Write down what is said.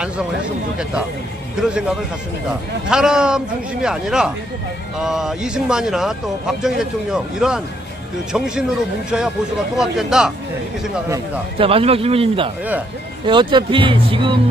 반성을 했으면 좋겠다. 그런 생각을 갖습니다. 사람 중심이 아니라 이승만이나 또 박정희 대통령 이러한 그 정신으로 뭉쳐야 보수가 통합된다. 이렇게 생각을 합니다. 자, 마지막 질문입니다. 예. 예, 어차피 지금.